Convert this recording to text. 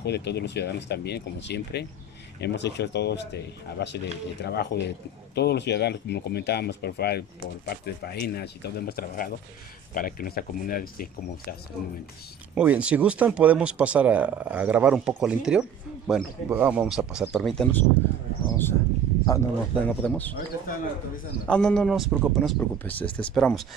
De todos los ciudadanos también, como siempre. Hemos hecho todo a base de trabajo de todos los ciudadanos, como comentábamos, por parte de faenas y todo, hemos trabajado para que nuestra comunidad esté como está en estos momentos. Muy bien, si gustan podemos pasar a grabar un poco al interior. Bueno, vamos a pasar, permítanos. Vamos a... Ah, no, no podemos. Ah, no, no se preocupe, no se preocupe, esperamos.